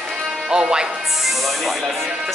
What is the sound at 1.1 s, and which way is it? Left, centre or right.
Speech, centre.